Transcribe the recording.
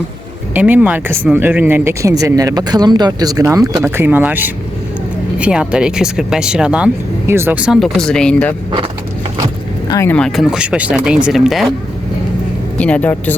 Emin markasının ürünlerindeki indirimlere bakalım. 400 gramlık dana kıymalar. Fiyatları 245 liradan 199 liraya indi. Aynı markanın kuşbaşıları da indirimde. Yine 400